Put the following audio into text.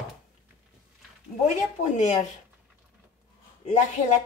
Voy a poner la gelatina.